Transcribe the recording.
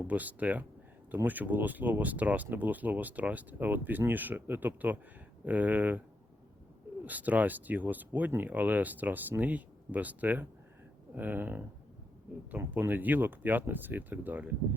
Без Т? Тому що було слово страсне, було слово страсть, а от пізніше, тобто страсті Господні, але страсний без Т, там понеділок, п'ятниця і так далі.